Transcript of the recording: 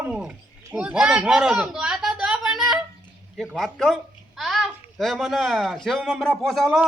હું ફોન ઊંઘવારો છો. ઊંઘવા તો દો પણ. એક વાત કહું? હા. તો મને સેવ મમરા પોસાલો.